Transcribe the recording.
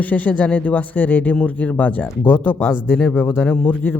শেষে জানিয়ে দেবো আজকে রেডি মুরগির বাজার। গত 5 দিনের ব্যবধানে মুরগির